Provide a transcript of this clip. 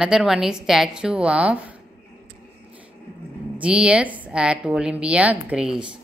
Another one is statue of Zeus at Olympia, Greece.